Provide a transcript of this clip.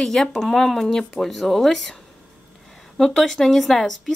Я, по-моему, не пользовалась. Ну, точно не знаю, список.